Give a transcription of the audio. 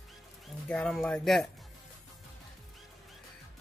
And got them like that.